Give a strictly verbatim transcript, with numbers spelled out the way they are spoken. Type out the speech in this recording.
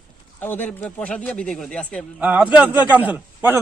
আর ওদের পয়সা দিয়ে বিদায় করে দিই আজকে। হ্যাঁ, আজকে আজকে ক্যান্সেল পয়সা।